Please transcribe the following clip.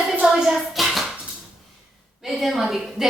Nefes alacağız. Gel. Ve.